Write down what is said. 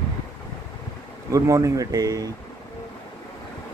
Good morning बेटे।